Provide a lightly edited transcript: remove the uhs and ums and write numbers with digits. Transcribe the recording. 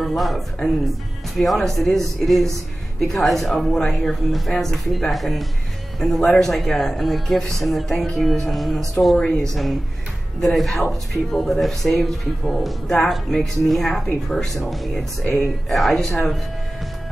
Of love. And to be honest, it is because of what I hear from the fans, the feedback and the letters I get, and the gifts and the thank yous and the stories, and that I've helped people, that I've saved people. That makes me happy personally. I just have